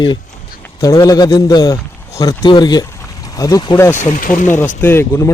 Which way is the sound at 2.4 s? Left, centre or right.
Left.